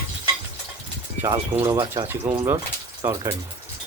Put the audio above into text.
চাল কুমড়ো বা চাঁচি কুমড়োর তরকারি।